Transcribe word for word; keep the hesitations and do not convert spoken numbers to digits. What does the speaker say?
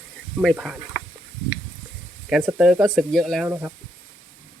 ไม่ผ่าน แกนสเตอร์ก็สึกเยอะแล้วนะครับ